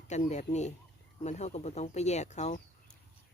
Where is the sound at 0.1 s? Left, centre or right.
Left.